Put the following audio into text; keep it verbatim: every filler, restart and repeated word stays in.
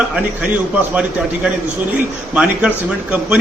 आणि खरी उपासमारी त्या ठिकाणी दिसून येईल. माणिकगड सिमेंट कंपनी.